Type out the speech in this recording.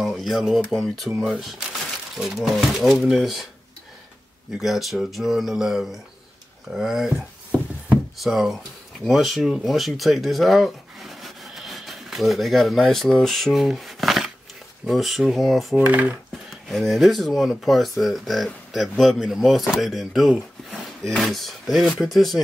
Don't yellow up on me too much. But boom, you open this, you got your Jordan 11. All right. So once you take this out, look, they got a nice little shoehorn for you. And then this is one of the parts that bugged me the most that they didn't do, is they didn't put this in.